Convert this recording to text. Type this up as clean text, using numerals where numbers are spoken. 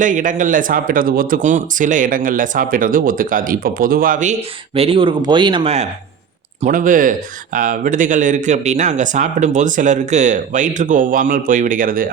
இடங்களில் சாப்பிட்றது ஒத்துக்கும், சில இடங்களில் சாப்பிட்றது ஒத்துக்காது. இப்போ பொதுவாகவே வெளியூருக்கு போய் நம்ம உணவு விடுதிகள் இருக்குது அப்படின்னா அங்கே சாப்பிடும்போது சிலருக்கு வயிற்றுக்கு ஒவ்வாமல் போய்விடுகிறது.